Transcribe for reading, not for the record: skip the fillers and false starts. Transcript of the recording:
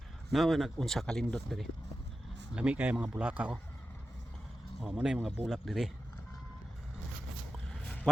Nawa nag-unsa kalindot diri. Lami kay mga bulaka oh. Oh, mo na yung mga bulak diri.